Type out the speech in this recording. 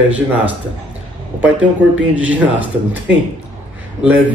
Ginasta. O pai tem um corpinho de ginasta, não tem? Leve.